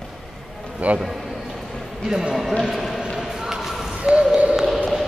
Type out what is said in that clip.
Da. Idemo na.